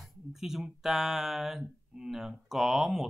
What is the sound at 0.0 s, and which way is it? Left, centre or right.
Speech, centre.